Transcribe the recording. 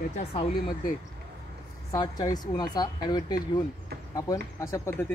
याच्या सावलीमध्ये 60-40 उन्हाचा ॲडव्हान्टेज घेऊन आपण अशा पद्धतीने.